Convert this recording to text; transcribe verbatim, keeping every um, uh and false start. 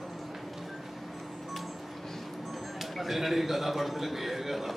അച്ഛനാണ് ഈ കഥാപാത്രത്തിലെ ഏക കഥാപാത്രം.